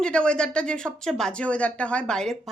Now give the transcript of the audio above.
যেটা ওয়েদারটা যে সবচেয়ে বাজে ওয়েদারটা হয় বাইরে।